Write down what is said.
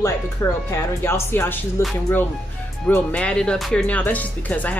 Like the curl pattern. Y'all see how she's looking real, real matted up here now? That's just because I